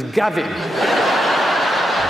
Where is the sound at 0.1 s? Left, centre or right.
Centre.